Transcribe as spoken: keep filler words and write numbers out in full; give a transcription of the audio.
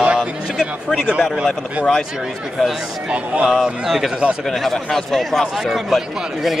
Um, should get pretty good battery life on the four i series because um, because it's also going to have a Haswell processor, but you're going to